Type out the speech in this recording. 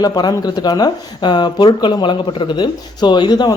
பராமரிக்கிறதுக்கான பொருட்களும் வழங்கப்பட்டிருக்குது. ஸோ இதுதான்.